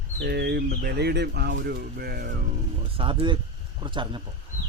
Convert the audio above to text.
വിലയുടെയും ആ ഒരു സാധ്യതയെക്കുറിച്ച് അറിഞ്ഞപ്പോൾ.